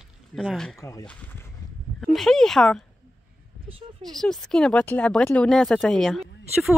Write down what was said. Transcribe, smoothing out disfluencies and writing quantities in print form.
راه محيحه. شوفوا مسكينه بغات تلعب، بغات الوناسه حتى هي. شوفوا.